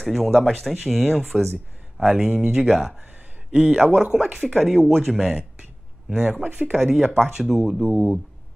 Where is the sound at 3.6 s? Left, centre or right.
Centre.